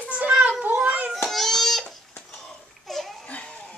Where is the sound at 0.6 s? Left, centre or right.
Right.